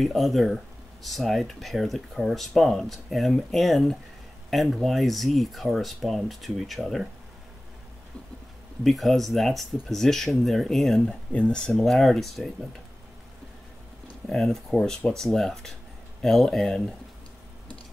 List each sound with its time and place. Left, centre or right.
0.0 s speech: centre
8.8 s speech: centre
14.3 s speech: centre